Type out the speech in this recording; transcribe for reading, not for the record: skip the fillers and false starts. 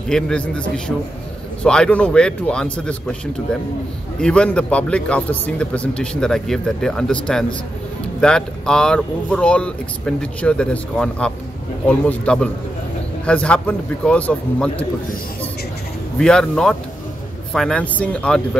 Again raising this issue. So I don't know where to answer this question to them. Even the public, after seeing the presentation that I gave that day, understands that our overall expenditure that has gone up almost double has happened because of multiple reasons. We are not financing our development.